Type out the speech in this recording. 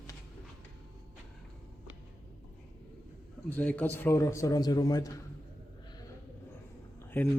आमचं एकाच फ्लोअरवर सर्वांचे रूम आहेत. हे.